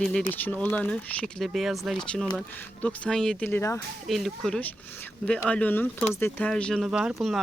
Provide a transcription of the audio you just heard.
için olanı, şu şekilde beyazlar için olan 97 lira 50 kuruş ve Alo'nun toz deterjanı var. Bunlar.